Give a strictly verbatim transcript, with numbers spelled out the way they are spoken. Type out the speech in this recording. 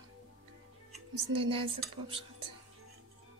Осындай нәзік болып шығады.